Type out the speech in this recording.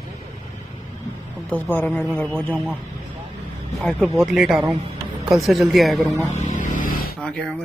अब 10-12 मिनट में घर पहुंच जाऊंगा। आजकल बहुत लेट आ रहा हूँ, कल से जल्दी आया करूँगा। हाँ क्या।